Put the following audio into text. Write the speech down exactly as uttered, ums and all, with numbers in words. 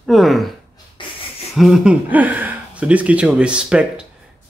Hmm. So this kitchen will be spec'd.